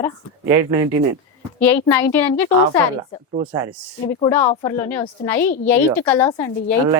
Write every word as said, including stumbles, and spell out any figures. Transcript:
Eight ninety nine. Eight ninety nine కి two saris. Two saris. ఇవి కూడా offer లోనే వస్తున్నాయి. ఎయిట్ కలర్స్ అండి, ఎయిట్.